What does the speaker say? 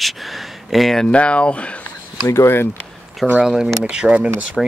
And now, let me go ahead and turn around. Let me make sure I'm in the screen.